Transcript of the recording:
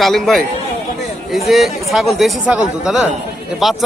আলিম ভাই, এই যে ছাগল, দেশি ছাগল তো, তাই না? এই বাচ্চা।